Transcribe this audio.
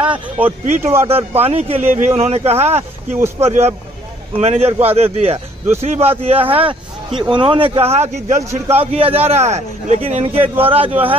और पीट वाटर पानी के लिए भी उन्होंने कहा कि उस पर जो है मैनेजर को आदेश दिया। दूसरी बात यह है कि उन्होंने कहा कि जल छिड़काव किया जा रहा है, लेकिन इनके द्वारा जो है।